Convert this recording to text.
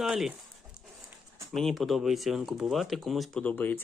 Далі. Мені подобається інкубувати, комусь подобається.